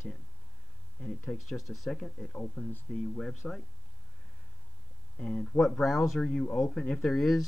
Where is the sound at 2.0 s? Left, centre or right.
Centre.